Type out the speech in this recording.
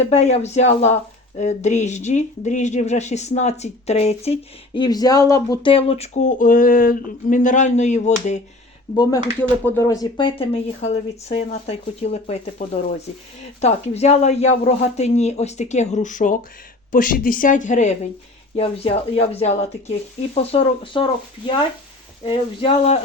Тебе я взяла дріжджі вже 16,30, і взяла бутилочку мінеральної води. Бо ми хотіли по дорозі пити, ми їхали від сина та й хотіли пити по дорозі. Так, і взяла я в Рогатині ось таких грушок по 60 гривень. Я взяла таких і по 40, 45 взяла.